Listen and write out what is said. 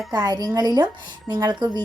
കാര്യങ്ങളിലും നിങ്ങൾക്ക്.